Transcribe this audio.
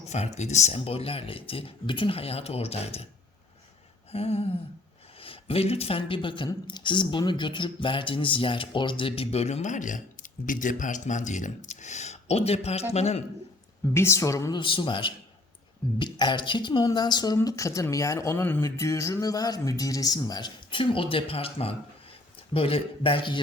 Farklıydı, sembollerleydi. Bütün hayatı oradaydı. Ha. Ve lütfen bir bakın, siz bunu götürüp verdiğiniz yer, orada bir bölüm var ya, bir departman diyelim. O departmanın bir sorumlusu var. Bir erkek mi ondan sorumlu, kadın mı? Yani onun müdürü mü var, müdiresi mi var? Tüm o departman böyle belki.